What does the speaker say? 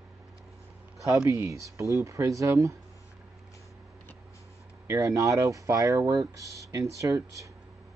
Cubbies, Blue Prism. Arenado Fireworks insert.